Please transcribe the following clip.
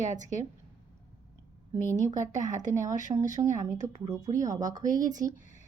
আজকে। মেনিউ কার্ডটা হাতে নেওয়ার সঙ্গে সঙ্গে আমি তো পুরোপুরি অবাক হয়ে গেছি।